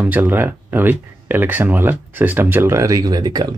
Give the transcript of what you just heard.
चल रहा है, अभी इलेक्शन वाला सिस्टम चल रहा है ऋग्वैदिक काल।